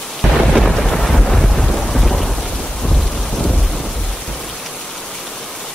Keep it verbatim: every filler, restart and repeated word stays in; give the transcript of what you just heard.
(no speech)